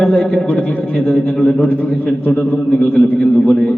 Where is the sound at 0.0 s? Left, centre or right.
Left.